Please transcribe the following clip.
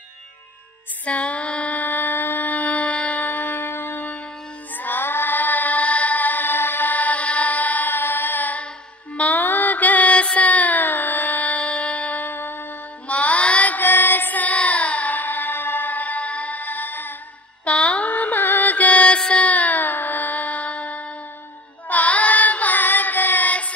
Sa. Sa. Ma ga sa. Ma ga sa. Pa ma ga sa. Pa ma ga.